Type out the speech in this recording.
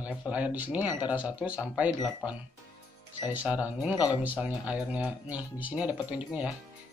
Level air di sini antara 1 sampai 8. Saya saranin kalau misalnya airnya nih di sini ada petunjuknya ya.